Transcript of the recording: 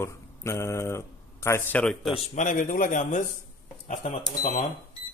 Qaysi sharoitda? Mana bu yerda ulaganmiz, avtomatni yoqaman.